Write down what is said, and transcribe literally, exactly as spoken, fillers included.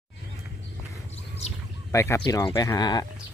ไปครับพี่น้องไปหา